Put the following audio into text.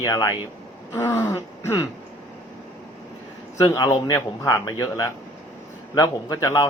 อะไร ซึ่งอารมณ์เนี่ยผมผ่านมาเยอะแล้ว แล้วผมก็จะเล่า